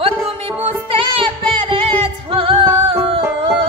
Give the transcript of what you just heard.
ও তুমি বুঝতে পেরেছো।